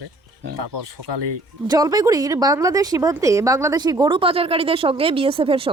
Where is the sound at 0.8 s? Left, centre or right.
Right.